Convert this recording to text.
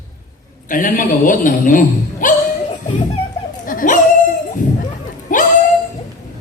ಕಳ್ಳನ್ ಮಗ ಹೋದ್ ನಾನು.